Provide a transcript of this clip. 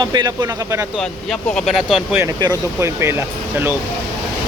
Ang pila po ng Cabanatuan. Yan po, Cabanatuan po yan. Pero doon po yung pila sa loob.